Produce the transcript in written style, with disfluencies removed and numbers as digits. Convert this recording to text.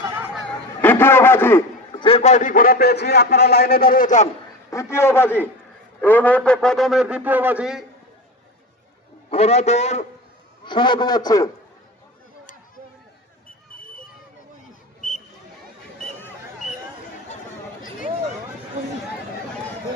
দ্বিতীয় বাজি, যে কয়টি ঘোড়া পেয়েছি আপনারা লাইনে দাঁড়িয়ে যান। দ্বিতীয় বাজি, এই মুহূর্তে কদমের দ্বিতীয় বাজি, ঘোড়া দৌড় শুরু হতে যাচ্ছে।